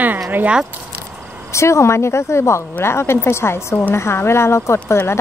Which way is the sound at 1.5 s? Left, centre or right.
Left.